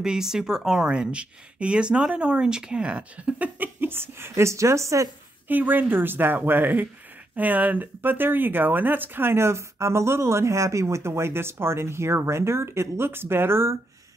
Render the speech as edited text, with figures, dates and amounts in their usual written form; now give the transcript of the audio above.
Be super orange. He is not an orange cat. It's just that he renders that way. But there you go. And that's kind of, I'm a little unhappy with the way this part in here rendered. It looks better.